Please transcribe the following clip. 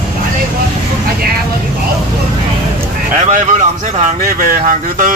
Em ơi, vui lòng xếp hàng đi về hàng thứ tư.